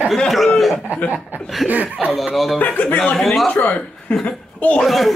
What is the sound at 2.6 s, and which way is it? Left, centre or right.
Speech, left.